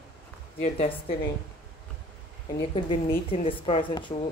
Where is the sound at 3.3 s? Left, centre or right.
Left.